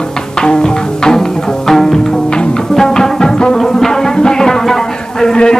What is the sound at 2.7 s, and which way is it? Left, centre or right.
Music, centre.